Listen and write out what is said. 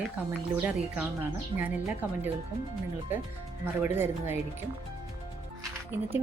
കമൻറ്റിലൂടെ അറിയിക്കാവുന്നതാണ്. ഞാൻ എല്ലാ കമൻറ്റുകൾക്കും നിങ്ങൾക്ക് മറുപടി തരുന്നതായിരിക്കും. ഇന്നത്തെ.